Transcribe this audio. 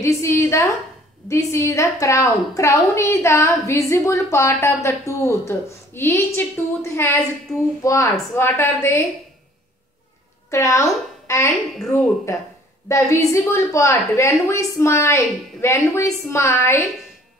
This is the crown. Crown is the visible part of the tooth. Each tooth has two parts. What are they? Crown and root. The visible part, when we smile,